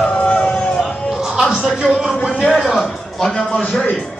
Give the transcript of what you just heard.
Aš sakiau truputėlio, o ne mažai.